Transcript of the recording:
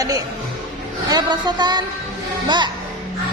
Tadi. Ayo perosotan, Mbak.